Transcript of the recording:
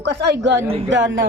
Bukas ay ganda ng.